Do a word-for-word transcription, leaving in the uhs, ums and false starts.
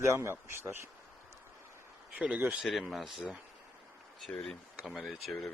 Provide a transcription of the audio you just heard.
Katliam yapmışlar. Şöyle göstereyim ben size. Çevireyim kamerayı çevirebilirim.